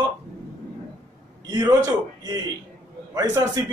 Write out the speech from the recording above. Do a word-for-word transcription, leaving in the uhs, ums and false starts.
ఈరోజు ఈ వైఎస్ఆర్సీపీ.